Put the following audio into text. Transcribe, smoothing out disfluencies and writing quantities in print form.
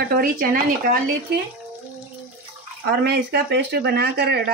कटोरी चना निकाल ली थी और मैं इसका पेस्ट बनाकर।